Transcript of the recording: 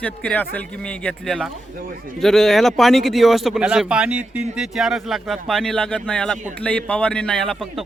शेतकरी असेल की मी घेतलेला. जर ह्याला पाणी किती व्यवस्थापन कसं? याला पाणी 3 ते 4च लागतात, पाणी लागत नाही याला, कुठलंही फवारणी नाही याला, फक्त.